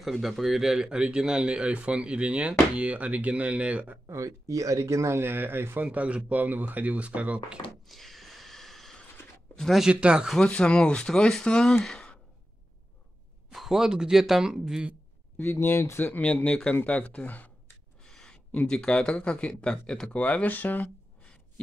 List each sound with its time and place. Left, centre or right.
0.0 s speech: centre; by 4.0 s right
4.1 s speech: right
5.2 s speech: right
5.8 s speech: right
7.8 s a sound: centre
9.9 s speech: right
10.4 s speech: centre
13.5 s speech: centre
15.3 s speech: left
16.1 s speech: left
18.0 s a sound: centre
18.7 s speech: centre
20.2 s speech: left